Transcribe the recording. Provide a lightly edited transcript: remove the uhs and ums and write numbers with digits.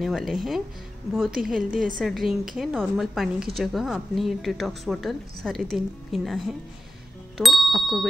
वाले हैं। बहुत ही हेल्दी ऐसा ड्रिंक है। नॉर्मल पानी की जगह आपने ये डिटॉक्स वाटर सारे दिन पीना है तो आपको।